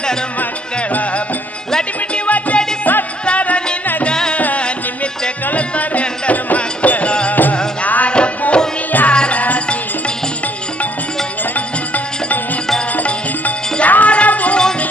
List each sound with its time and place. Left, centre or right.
1.7 s music: centre
2.2 s music: left
3.3 s music: left
4.4 s music: left
11.5 s music: left
13.7 s music: left